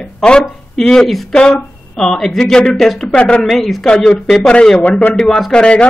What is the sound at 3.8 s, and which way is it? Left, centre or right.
A man's voice, centre.